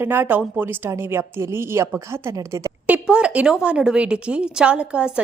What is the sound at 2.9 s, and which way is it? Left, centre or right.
A woman's voice, centre.